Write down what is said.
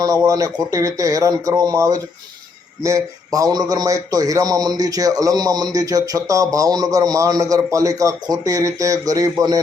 વાળાને ખોટી રીતે હેરાન કરવામાં આવે છે. ને ભાવનગરમાં એક તો હીરામાં મંદી છે, અલંગમાં મંદી છે, છતાં ભાવનગર મહાનગરપાલિકા ખોટી રીતે ગરીબ અને